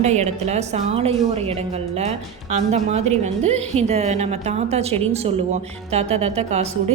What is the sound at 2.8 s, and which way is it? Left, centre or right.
A woman's voice, centre.